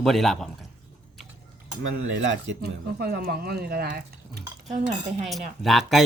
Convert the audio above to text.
บ่ได้ลาพร้อมกัน มันเลยลา7 มื้อ มันคนละหมองมันนี่ก็ได้ เจ้าหนวลไปให้เนี่ย ดากไก่